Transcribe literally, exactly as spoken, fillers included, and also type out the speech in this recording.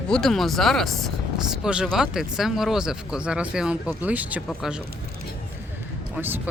Будемо зараз споживати це морозивко. Зараз я вам поближче покажу. Ось.